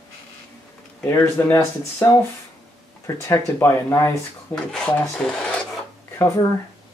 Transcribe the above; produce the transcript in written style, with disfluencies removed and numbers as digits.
There's the nest itself, protected by a nice clear plastic cover.